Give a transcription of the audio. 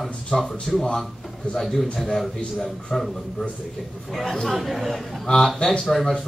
To talk for too long, because I do intend to have a piece of that incredible looking birthday cake before I leave. Thanks very much.